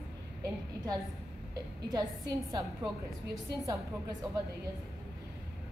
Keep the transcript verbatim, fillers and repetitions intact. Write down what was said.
And it has it has seen some progress. We have seen some progress over the years.